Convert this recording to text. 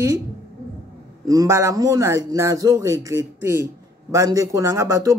Mbala mona nazo regretter, bandeko na nga bato.